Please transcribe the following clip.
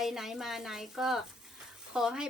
ไหนมาไหนก็ ขอให้